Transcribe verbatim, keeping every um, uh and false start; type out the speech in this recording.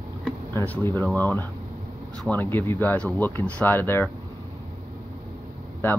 I just leave it alone. Just want to give you guys a look inside of there. That